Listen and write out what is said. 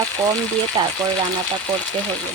কম দিয়ে তারপর রান্নাটা করতে হবে।